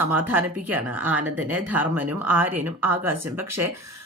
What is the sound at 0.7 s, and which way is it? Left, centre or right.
Speech, centre.